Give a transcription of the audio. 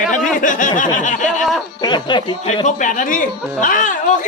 8 นาที ให้ครบ 8 นาทีโอเค